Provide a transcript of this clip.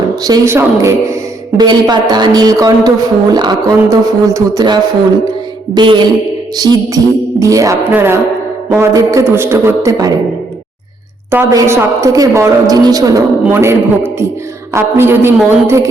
সেই সঙ্গে বেলপাতা, নীলকণ্ঠ ফুল, আকন্দ ফুল, ধুতরা ফুল, বেল, সিদ্ধি দিয়ে আপনারা মহাদেবকে তুষ্ট করতে পারেন। তবে সবথেকে বড় জিনিস হলো মনের ভক্তি। আপনি যদি মন থেকে